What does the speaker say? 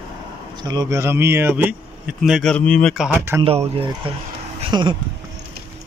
चलो गर्मी है अभी, इतने गर्मी में कहाँ ठंडा हो जाएगा।